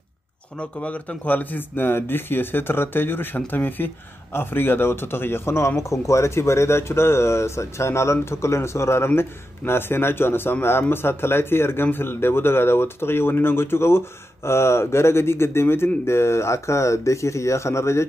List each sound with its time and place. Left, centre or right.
0.8 s speech: centre; by 18.0 s left